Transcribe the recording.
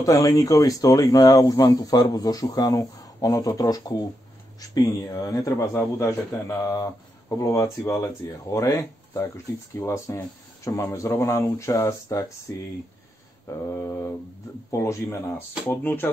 Ten hliníkový stolík, no ja už mám tú farbu zošuchanú, ono to trošku špiní. Netreba zabúdať, že ten hoblovací valec je hore, tak vždycky vlastne, čo máme zrovnanú časť, tak si položíme na spodnú časť.